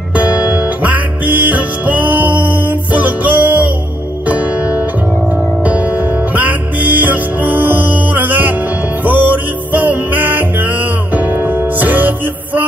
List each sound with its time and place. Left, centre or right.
0.1 s music: centre
6.3 s music: right